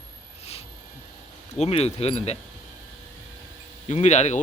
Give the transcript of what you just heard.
5mm도 되겠는데? 6mm 아래가.